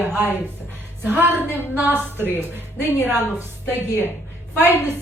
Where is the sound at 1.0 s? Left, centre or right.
Right.